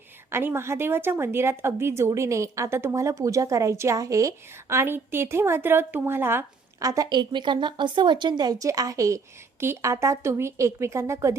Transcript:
आणि महादेवाच्या मंदिरात अगदी जोडीने आता तुम्हाला पूजा करायची आहे आणि तेथे मात्र तुम्हाला आता एकमेकांना असं वचन द्यायचे आहे की आता तुम्ही एकमेकांना कधी.